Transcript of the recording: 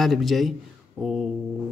J.